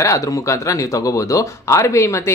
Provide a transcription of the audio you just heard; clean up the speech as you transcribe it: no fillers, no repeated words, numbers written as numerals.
ಅದ್ರ ಮುಖಾಂತರ ನೀವು ತಗೋಬಹುದು. RBI ಮತ್ತೆ.